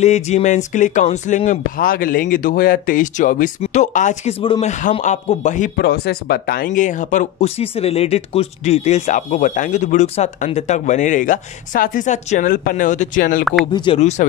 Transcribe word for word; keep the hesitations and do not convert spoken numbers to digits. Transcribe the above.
लिए, जी मेंस के लिए काउंसलिंग में भाग लेंगे दो हज़ार तेईस चौबीस में, तो आज की इस वीडियो में हम आपको वही प्रोसेस बताएंगे, यहाँ पर उसी से रिलेटेड कुछ डिटेल्स आपको बताएंगे। तो वीडियो के साथ अंत तक बने रहेगा। साथ ही साथ चैनल पर नए हो तो चैनल को भी जरूर।